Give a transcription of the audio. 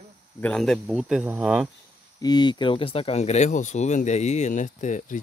Grandes butes, ajá. Y creo que hasta cangrejos suben de ahí en este.